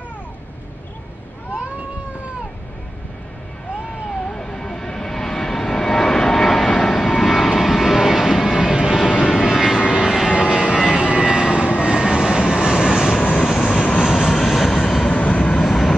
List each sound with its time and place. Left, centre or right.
4.2 s vehicle: centre
13.2 s vehicle: left
13.6 s vehicle: centre
15.0 s vehicle: left
15.6 s vehicle: centre